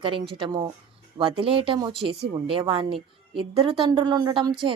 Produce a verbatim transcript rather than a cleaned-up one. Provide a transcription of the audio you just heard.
స్వీకరించటమో వదిలేయటమో చేసి ఉండేవాణ్ణి. ఇద్దరు తండ్రులుండటం చేత.